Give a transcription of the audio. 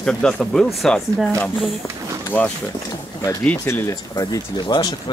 Когда-то был сад, там Да, был. Ваши родители или родители ваших.